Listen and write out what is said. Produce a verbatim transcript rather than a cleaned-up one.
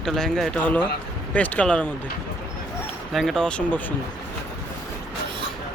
একটা লেহেঙ্গা, এটা হলো পেস্ট কালারের মধ্যে। লেহেঙ্গাটা অসম্ভব সুন্দর।